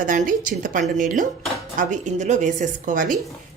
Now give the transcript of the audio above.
కదండి చింతపండు నీళ్ళు, అవి ఇందులో వేసేసుకోవాలి.